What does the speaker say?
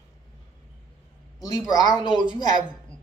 Libra, I don't know if you have